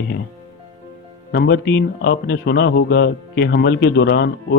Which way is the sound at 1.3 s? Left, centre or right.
Left.